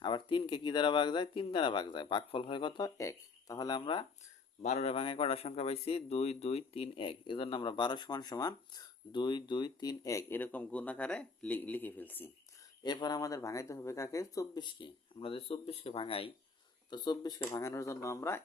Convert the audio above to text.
আবার 3কে কি দ্বারা ভাগ যায়? 3 দ্বারা ভাগ যায়, ভাগফল হয় কত? 1। তাহলে আমরা 12 ভাঙায় কয়টা সংখ্যা পাইছি? 2 2 3 1। এই জন্য আমরা 12 সমান সমান 2 2 3 1 এরকম গুণ আকারে লিখে ফেলছি। এরপর আমাদের ভাঙাইতে হবে কাকে? 24কে। আমরা যদি 24কে ভাঙাই, তো 24কে ভাঙানোর জন্য আমরা